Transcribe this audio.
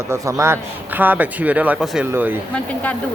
สามารถฆ่าแบคทีเรียได้100%เลย มันเป็นการดูด